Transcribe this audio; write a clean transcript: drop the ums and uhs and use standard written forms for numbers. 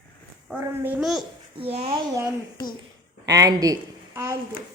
ഉറുമ്പിന് ANT. And. And.